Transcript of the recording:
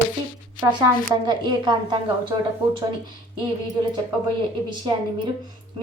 ప్రశాంతంగా ఏకాంతంగా ఒక చోట కూర్చొని ఈ వీడియోలో చెప్పబోయే ఈ విషయాన్ని మీరు.